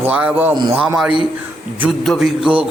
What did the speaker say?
ভয়াবহ মহামারী, যুদ্ধবিগ্রহ।